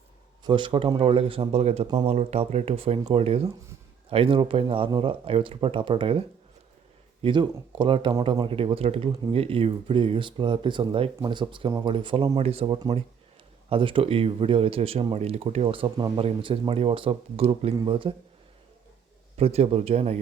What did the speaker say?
First tomato ಒಳ್ಳೆಗೆ ಶಾಂಪಲ್ಗೆ ದಪ್ಪ ಮಾಲು, top rate, fine quality ಇದು 500 ರೂಪಾಯಿಂದ 650 ರೂಪಾಯಿ ಟಾಪ್ ರೇಟ್ ಆಗಿದೆ. ಇದು ಕೋಲಾರ ಟೊಮೊಟೊ ಮಾರ್ಕೆಟ್ ಇವತ್ತು ರೇಟ್ಗಳು. ನಿಮಗೆ ಈ video useful, please ಒಂದು ಲೈಕ್ ಮಾಡಿ, ಸಬ್ಸ್ಕ್ರೈಬ್ ಮಾಡ್ಕೊಳ್ಳಿ, ಫಾಲೋ ಮಾಡಿ, ಸಪೋರ್ಟ್ ಮಾಡಿ. ಆದಷ್ಟು ಈ ವಿಡಿಯೋ ರೈತರಿಗೆ ಶೇರ್ ಮಾಡಿ. ಇಲ್ಲಿ ಕೊಟ್ಟಿರೋ ವಾಟ್ಸಪ್ ನಂಬರ್ಗೆ ಮೆಸೇಜ್ ಮಾಡಿ, WhatsApp group link ಬರುತ್ತೆ, ಪ್ರತಿಯೊಬ್ಬರು ಜಾಯ್ನ್ ಆಗಿ.